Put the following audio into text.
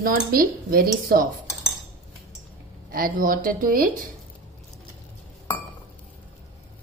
Not be very soft. Add water to it.